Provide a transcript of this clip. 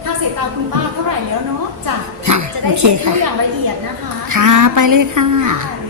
ค่าสายตาคุณป้าเท่าไหร่แล้วเนาะจ้ะ ค่ะ จะได้ โอเคค่ะ เช็คให้อย่างละเอียดนะคะ ค่ะไปเลยค่ะ ค่ะ